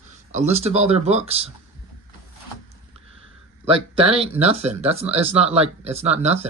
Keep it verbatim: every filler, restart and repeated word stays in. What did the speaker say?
A list of all their books. Like, that ain't nothing. That's not, it's not like, it's not nothing.